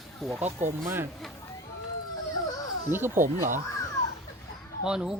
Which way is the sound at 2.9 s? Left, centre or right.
Right.